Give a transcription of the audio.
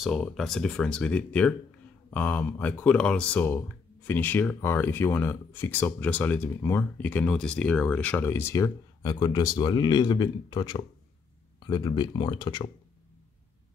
So that's the difference with it there. I could also finish here, or if you want to fix up just a little bit more, you can notice the area where the shadow is here. I could just do a little bit touch up, a little bit more touch up.